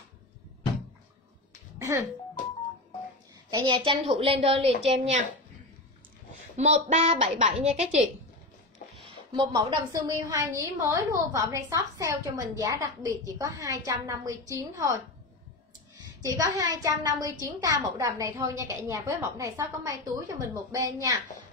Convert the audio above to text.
Cả nhà tranh thủ lên đơn liền cho em nha. 1377 nha các chị. Một mẫu đầm sơ mi hoa nhí mới luôn và hôm nay shop sale cho mình giá đặc biệt chỉ có 259 thôi. Chỉ có 259k mẫu đầm này thôi nha cả nhà. Với mẫu này shop có may túi cho mình một bên nha.